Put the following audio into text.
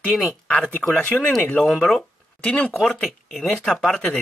Tiene articulación en el hombro, tiene un corte en esta parte del